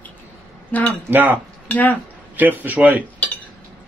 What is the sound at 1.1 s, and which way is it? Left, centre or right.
Speech, right.